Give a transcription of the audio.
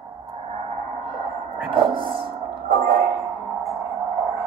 Rebels. Okay.